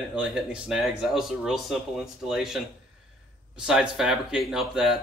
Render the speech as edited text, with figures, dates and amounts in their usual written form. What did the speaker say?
Didn't really hit any snags. That was a real simple installation. Besides fabricating up that